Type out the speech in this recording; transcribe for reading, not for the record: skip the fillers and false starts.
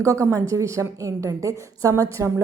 ఇంకొక మంచి విషయం ఏంటంటే సంవత్సరంలో.